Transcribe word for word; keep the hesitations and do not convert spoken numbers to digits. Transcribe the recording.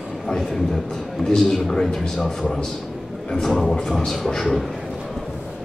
I think that this is a great result for us and for our fans for sure.